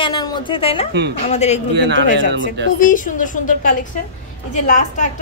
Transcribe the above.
আনার মধ্যে, তাই না? আমাদের এগুলো কিন্তু হয়ে যাচ্ছে। খুবই সুন্দর সুন্দর কালেকশন। এই যে লাস্ট একটা।